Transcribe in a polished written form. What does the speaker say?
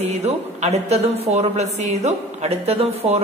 ചെയ്തു, അടുത്തതും 4 പ്ലസ് ചെയ്തു, അടുത്തതും 4.